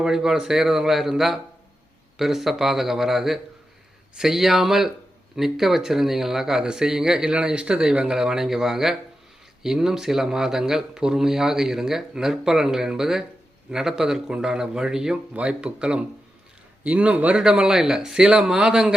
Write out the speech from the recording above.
வழிபாடு செய்கிறவங்களா இருந்தால் பெருசாக பாதகம் வராது. செய்யாமல் நிற்க வச்சுருந்தீங்கன்னாக்கா அதை செய்யுங்க. இல்லைன்னா இஷ்ட தெய்வங்களை வணங்கி வாங்க. இன்னும் சில மாதங்கள் பொறுமையாக இருங்க. நற்பலன்கள் என்பது நடப்பதற்குண்டான வழியும் வாய்ப்புகளும் இன்னும் வருடமெல்லாம் இல்லை, சில மாதங்கள்.